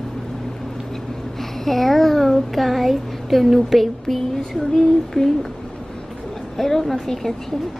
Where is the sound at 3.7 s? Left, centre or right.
Centre.